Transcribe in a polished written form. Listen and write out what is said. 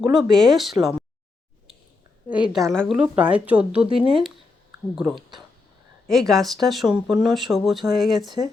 বেশ লম্বা। এই ডালাগুলো প্রায় 14 দিনের গ্রোথ। এই গাছটা সম্পূর্ণ সবুজ হয়ে গেছে।